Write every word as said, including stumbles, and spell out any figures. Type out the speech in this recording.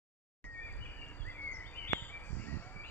(no speech)